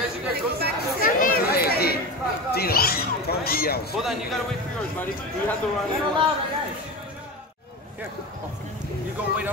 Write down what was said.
Hey, Dino, tell him to yell. Hold on, you gotta wait for yours, buddy. You have to run. Here. You go wait.